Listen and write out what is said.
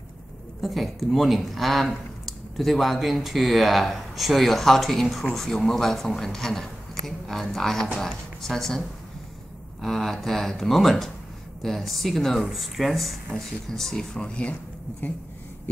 Okay, good morning. Today we are going to show you how to improve your mobile phone antenna. Okay, and I have a Samsung. At the moment, the signal strength, as you can see from here, okay,